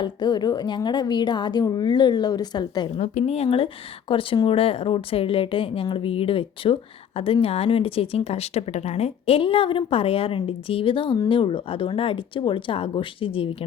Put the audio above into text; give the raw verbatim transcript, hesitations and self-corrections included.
സ്ഥലത്ത് ഒരു ഞങ്ങളുടെ വീട് ആദ്യം ഉള്ളുള്ള ഒരു സ്ഥലത്തായിരുന്നു. പിന്നെ ഞങ്ങൾ കുറച്ചും കൂടെ റോഡ് സൈഡിലായിട്ട് ഞങ്ങൾ വീട് വെച്ചു. അത് ഞാനും എന്റെ ചേച്ചിയും കഷ്ടപ്പെട്ടിട്ടാണ്. എല്ലാവരും പറയാറുണ്ട് ജീവിതം ഒന്നേ ഉള്ളൂ, അതുകൊണ്ട് അടിച്ച് പൊളിച്ച് ആഘോഷിച്ച് ജീവിക്കണം.